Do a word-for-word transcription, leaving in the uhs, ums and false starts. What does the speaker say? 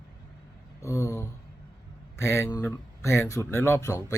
เออ แพงแพงสุดในรอบสองปี